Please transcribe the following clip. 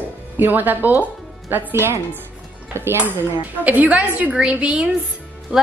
You don't want that bowl? That's the ends. Put the ends in there. If you guys do green beans, let